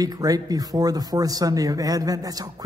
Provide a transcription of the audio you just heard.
Right before the fourth Sunday of Advent. That's how quick.